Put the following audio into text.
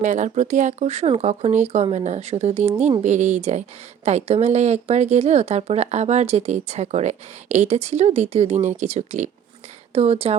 মেলার প্রতি আকর্ষণ কখনোই কমে না, শুধু দিন দিন বেড়েই যায়। তাই তো মেলায় একবার গেলেও তারপরে আবার যেতে ইচ্ছা করে। এইটা ছিল দ্বিতীয় দিনের কিছু ক্লিপ। তো।